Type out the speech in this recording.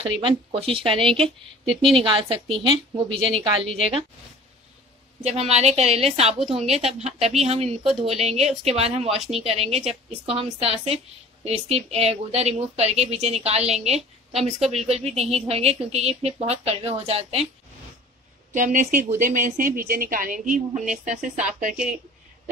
तकरीबन कोशिश करें कि जितनी निकाल सकती हैं वो बीजें निकाल लीजिएगा। जब हमारे करेले साबुत होंगे तभी हम इनको धो लेंगे, उसके बाद हम वॉश नहीं करेंगे। जब इसको हम इस तरह से इसकी गूदा रिमूव करके बीजें निकाल लेंगे तो हम इसको बिल्कुल भी नहीं धोएंगे, क्योंकि ये फिर बहुत कड़वे हो जाते हैं। जो हमने इसके गूदे में से बीजें निकाली थी वो हमने इस तरह से साफ़ करके।